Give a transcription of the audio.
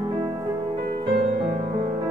(no speech)